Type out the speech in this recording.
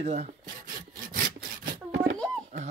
بولی؟